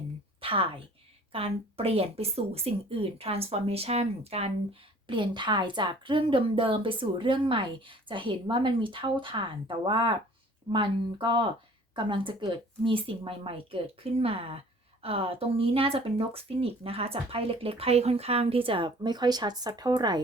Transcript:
ถ่าย การเปลี่ยนไปสู่สิ่งอื่น transformation การเปลี่ยนถ่ายจากเรื่องเดิมๆไปสู่เรื่องใหม่ จะเห็นว่ามันมีเถ้าถ่าน แต่ว่ามันก็กำลังจะเกิดมีสิ่งใหม่ๆเกิดขึ้นมา ตรงนี้น่าจะเป็นนกฟินิกซ์นะคะ จากไพ่เล็กๆ ไพ่ค่อนข้างที่จะไม่ค่อยชัดสักเท่าไหร่